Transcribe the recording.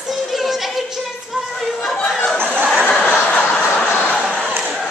Seen you in ages. What are you up to?